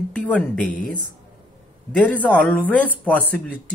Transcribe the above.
21 days, there is always possibility.